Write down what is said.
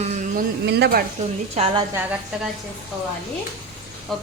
మింద పడుతుంది, చాలా జాగ్రత్తగా చేసుకోవాలి.